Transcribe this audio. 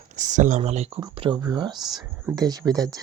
আসসালামু আলাইকুম প্রিয় ভিউয়ার্স, দেশ বিদেশ।